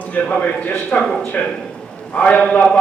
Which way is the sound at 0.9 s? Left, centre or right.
Left.